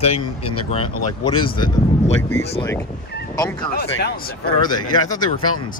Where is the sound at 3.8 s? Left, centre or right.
Left.